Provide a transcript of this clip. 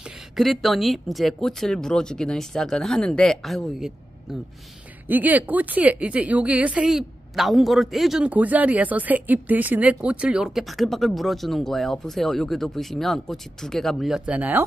그랬더니 이제 꽃을 물어주기는 시작은 하는데, 아유, 이게 꽃이 이제 여기 새잎 나온 거를 떼준 그 자리에서 새 잎 대신에 꽃을 요렇게 바글바글 물어주는 거예요. 보세요. 여기도 보시면 꽃이 두 개가 물렸잖아요.